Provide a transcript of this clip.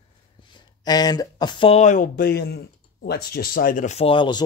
And a file being, let's just say that a file is